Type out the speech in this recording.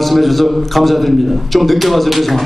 말씀해 주셔서 감사드립니다. 좀 늦게 와서 죄송합니다.